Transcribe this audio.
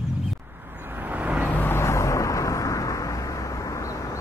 (no speech)